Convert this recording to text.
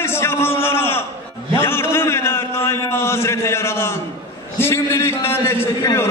Yapanlara yardım eder daima Hazreti Yaradan. Şimdilik ben de çekiliyorum.